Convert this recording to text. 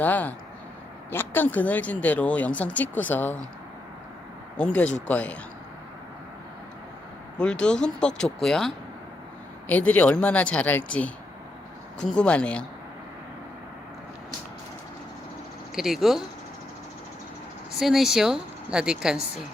약간 그늘진 대로 영상 찍고서 옮겨줄 거예요. 물도 흠뻑 줬고요. 애들이 얼마나 잘할지 궁금하네요. 그리고 세네시오 라디칸스.